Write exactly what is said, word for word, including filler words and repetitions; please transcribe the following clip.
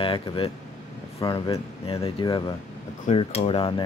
Back of it, the front of it, yeah, they do have a, a clear coat on there.